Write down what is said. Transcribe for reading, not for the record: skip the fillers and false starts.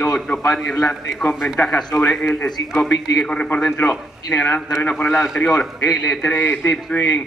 8 para Irlandés con ventaja sobre el 5 Piti que corre por dentro. Viene ganando terreno por el lado exterior. L3 Tip Swing.